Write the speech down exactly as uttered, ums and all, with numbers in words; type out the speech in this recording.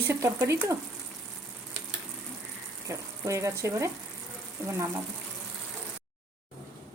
তরকারি তো হয়ে গেছে, এবারে এবার নামাবো।